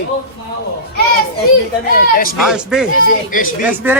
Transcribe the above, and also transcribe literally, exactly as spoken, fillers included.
S B. Ah, S B. S B. S B.